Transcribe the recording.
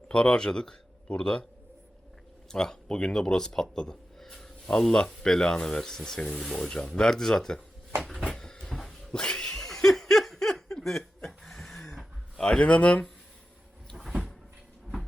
Para harcadık burada. Ah, bugün de burası patladı. Allah belanı versin senin gibi ocağın. Verdi zaten. Aylin Hanım.